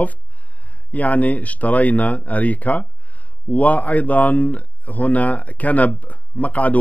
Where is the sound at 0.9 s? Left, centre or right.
Left.